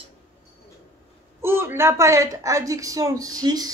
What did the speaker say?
Ou la palette Addiction 6.